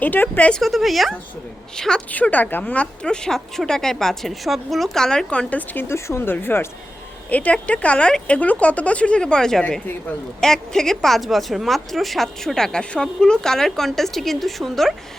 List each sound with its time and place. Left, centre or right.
0.0 s speech: left
0.6 s speech: centre
2.0 s speech: centre
5.9 s speech: left; by 14.9 s centre